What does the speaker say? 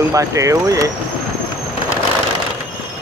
Bà Triệu quý vị.